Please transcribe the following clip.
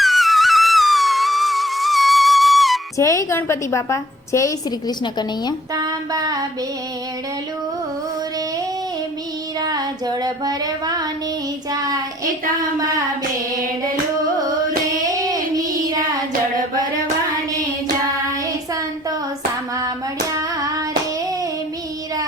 જય ગણપતિ બાપા, જય શ્રી કૃષ્ણ કનૈયા. તાંબા બેડલું રે, મીરા જળ ભરવાને જાય. એ તાંબા બેડલું રે, મીરા જળ ભરવાને જાય. સંતો સામા મળ્યા રે, મીરા.